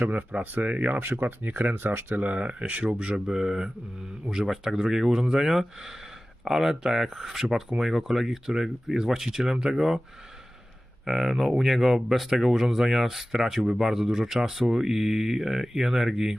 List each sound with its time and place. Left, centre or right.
0.0 s speech: right
0.9 s speech: right
3.2 s speech: centre
11.0 s speech: centre